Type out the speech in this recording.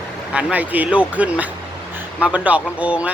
หันมาอีกทีลูกขึ้น มาบนดอกลำโพงแล้ว